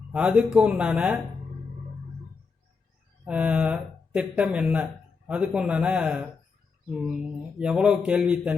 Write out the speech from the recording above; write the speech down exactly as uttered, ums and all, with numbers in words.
அதுக்கு உண்டான அஹ், திட்டம் என்ன, அதுக்கு உண்டான ம், எவ்வளோ கேள்வி.